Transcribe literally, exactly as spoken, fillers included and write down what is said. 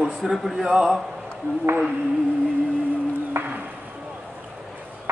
Osebụrụwa Nwoyi.